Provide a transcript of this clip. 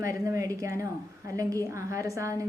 മരുന്ന് മേടിക്കാനോ അല്ലെങ്കിൽ ആഹാര സാധനങ്ങൾ.